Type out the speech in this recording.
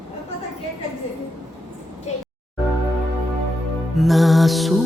నా.